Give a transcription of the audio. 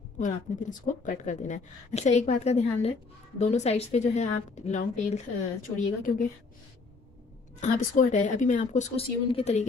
और आपने फिर इसको कट कर देना है। अच्छा, एक बात का ध्यान रहे, दोनों साइड्स पे जो है आप लॉन्ग टेल छोड़िएगा, क्योंकि आप इसको हटाए। अभी मैं आपको इसको सीवन के तरीके।